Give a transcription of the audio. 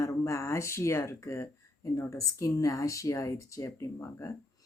ரொம்ப ஆஷியாக இருக்குது, என்னோடய ஸ்கின் ஆஷி ஆயிடுச்சு அப்படிம்பாங்க.